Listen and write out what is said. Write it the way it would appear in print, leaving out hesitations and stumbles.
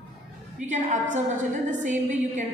You can observe now children, the same way you can.